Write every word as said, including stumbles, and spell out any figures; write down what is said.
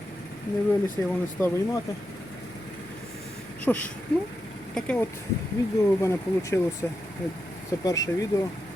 Не виліз, я його не став виймати. Що ж, ну, таке от відео у мене вийшло. Це перше відео.